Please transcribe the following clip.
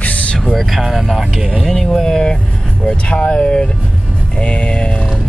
We're kind of not getting anywhere. We're tired, and